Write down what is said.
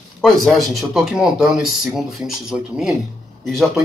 Pois é, gente, eu tô aqui montando esse segundo Fimi X8 Mini e já tô